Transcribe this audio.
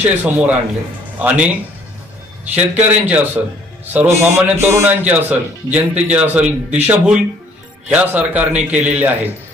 विषय समोर आणले आणि शेतकऱ्यांचे असेल, सर्वसामान्य तरुणांचे असेल, जनतेचे असेल, दिशाभूल ह्या सरकारने केलेली आहे.